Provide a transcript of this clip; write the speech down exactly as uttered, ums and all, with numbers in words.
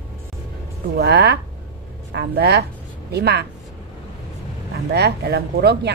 dua tambah lima. Tambah dalam kurung yang